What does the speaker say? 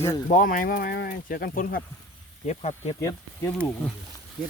บ่ไหม บ่ไหม บ่ไหม เสือกันฝนครับ เก็บครับ เก็บ เก็บลูก เก็บ